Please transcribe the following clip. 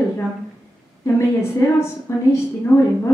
Elram ja meie seas on Eesti noorim.